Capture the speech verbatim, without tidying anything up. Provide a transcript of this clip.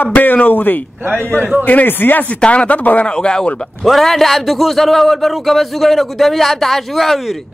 Beenowday inay siyaasi tahana dad badana ogaa awalba. War haadha Cabdikuusan waa walba run kama sugayno. Guddoomiye Cabdixaashi wuxuu yidhi.